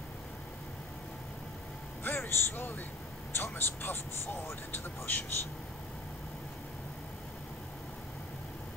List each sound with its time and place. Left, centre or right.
2.0 s vehicle: left
3.3 s speech: left